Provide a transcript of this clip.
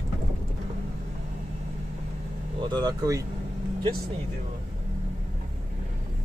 No, to je takový těsný, ty vole.